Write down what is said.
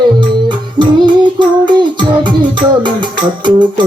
నీ కుడి చేతితో నన్ను పట్టుకొ.